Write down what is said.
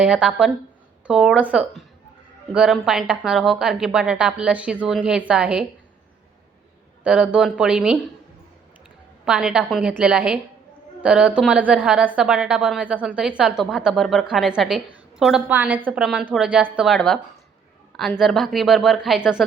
ह्यात आपण थोडंसं गरम पाणी टाकणार आहोत, कारण की बटाटा आपल्याला शिजवून घ्यायचा आहे. तर 2 पळी मी पाणी टाकून घेतलेलं आहे. तर तुम्हाला जर हा रस्सा बटाटा बनवायचा असेल तरी चालतो भाताबरोबर खाण्यासाठी. थोडं पाण्याचं प्रमाण थोडं जास्त वाढवा आणि जर भाकरीबरोबर खायचं असेल.